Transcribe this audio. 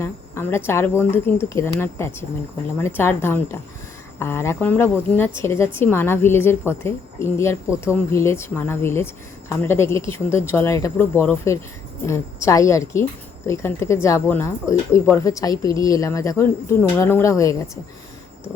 আমরা চার বন্ধু কিন্তু কেদারনাথটা অ্যাচিভমেন্ট করলাম, মানে চার ধামটা। আর এখন আমরা বদ্রীনাথ ছেড়ে যাচ্ছি মানা ভিলেজের পথে, ইন্ডিয়ার প্রথম ভিলেজ মানা ভিলেজ। সামনেটা দেখলে কি সুন্দর জল, আর এটা পুরো বরফের চাই আর কি। তো এখান থেকে যাব না, ওই বরফের চাই পেরিয়ে এলাম। আর দেখো একটু নোংরা নোংরা হয়ে গেছে। তো।